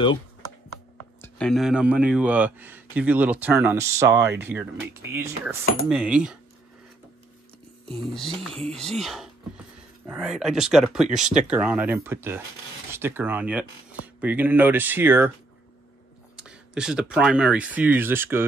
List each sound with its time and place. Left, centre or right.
1.2 s speech: centre
7.9 s speech: centre
16.3 s speech: centre